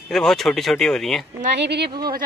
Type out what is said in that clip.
ये तो बहुत छोटी छोटी हो रही हैं। नहीं फिर ये हो।